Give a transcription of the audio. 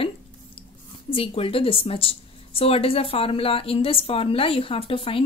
Is equal to this much. So what is the formula? In this formula you have to find